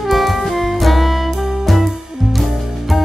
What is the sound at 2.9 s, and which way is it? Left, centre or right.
Music, centre.